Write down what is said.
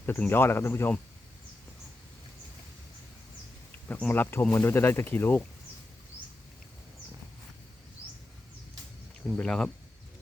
จะถึงยอดแล้วครับท่านผู้ชม มารับชมกันด้วยจะได้สักกี่ลูก ขึ้นไปแล้วครับ